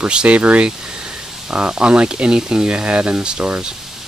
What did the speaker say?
Savory, unlike anything you had in the stores.